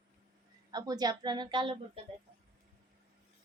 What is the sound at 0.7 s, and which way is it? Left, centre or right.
Child singing, centre.